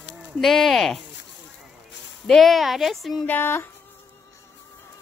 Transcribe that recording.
네. 네, 알겠습니다.